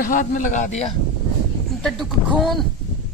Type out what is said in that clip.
हाथ में लगा दिया टट्टू का खून।